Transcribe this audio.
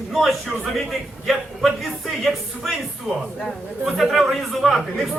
Ночі, розумієте, як подліси, як свинство. Оце треба організувати. Не.